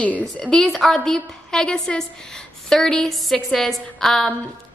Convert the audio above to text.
Shoes. These are the Pegasus 36s.